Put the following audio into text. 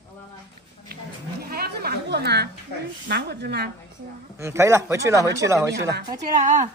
你还要吃芒果吗？芒果汁吗？嗯，可以了，回去了，回去了，回去了。回去了啊。